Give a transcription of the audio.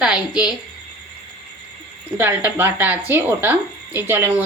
তাই যে ডালটা বাটা আছে ওটা এই জলের মধ্যে।